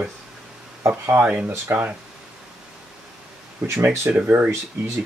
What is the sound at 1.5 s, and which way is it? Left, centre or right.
Speech, right.